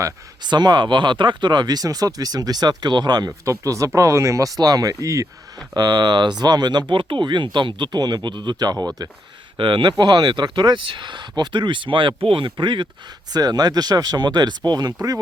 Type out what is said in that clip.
Сама вага трактора 880 кг, тобто заправлений маслами і з вами на борту, він там до тони буде дотягувати. Непоганий тракторець, повторюсь, має повний привід. Це найдешевша модель з повним приводом.